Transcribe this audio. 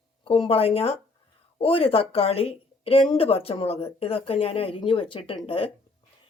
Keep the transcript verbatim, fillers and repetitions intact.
കുമ്പളങ്ങ, ഒരു തക്കാളി, രണ്ട് പച്ചമുളക്, ഇതൊക്കെ ഞാൻ അരിഞ്ഞു വെച്ചിട്ടുണ്ട്.